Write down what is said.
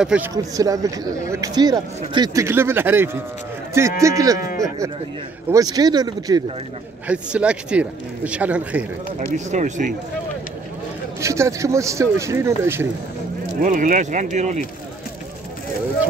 فاش تكون السلعة كثيرة تيتقلب الحريفي، تيتقلب. واش كاين ولا ما كاين؟ حيت السلعة كثيرة. شحال هالخير؟ هذه 26. شفت عندكم 26 ولا 20؟ والغلاش غنديروا ليه.